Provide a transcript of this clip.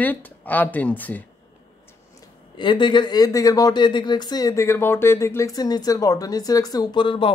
Fit 8 ইঞ্চি। এদিকের বাহুটা এদিক লিখছি, এদিকের বাহুটা এদিক লিখছি, নিচের বাহুটা নিচে রাখছি, উপরের বাহু।